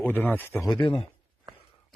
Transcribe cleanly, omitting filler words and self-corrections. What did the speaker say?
11 година.